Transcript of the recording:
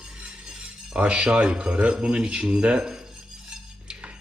Aşağı yukarı bunun içinde.